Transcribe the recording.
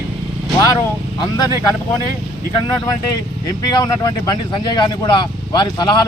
వారు అందరినీ కలుపుకొని ఇక్కడ ఉన్నటువంటి ఎంపీగా ఉన్నటువంటి బండి సంజయ్ గారిని కూడా వారి సలహాలు.